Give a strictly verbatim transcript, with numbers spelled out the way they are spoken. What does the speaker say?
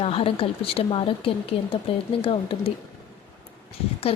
ఆహారం కల్పించడం ఆరోగ్యానికి ఎంతో ప్రయత్నంగా ఉంటుంది.